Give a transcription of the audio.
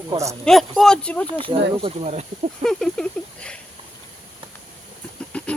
ಏ, ಓ, ಜಿ, ಬ, ಜಿ, ಬ. ಕೊಚ್ಚು ಮಾರ್ರೆ.